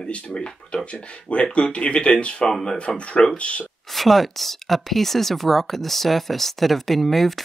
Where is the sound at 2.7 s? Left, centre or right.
Left.